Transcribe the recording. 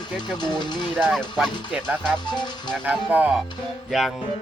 เพชรบูรณ์นี่ได้วันที่ 7 แล้วครับนะครับ ก็ยัง